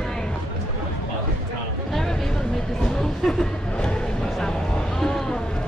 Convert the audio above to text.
Never be able to make this move. Oh.